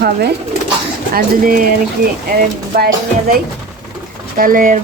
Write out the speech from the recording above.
হবে। আর যদি আর কি বাইরে নিয়ে যাই তাহলে।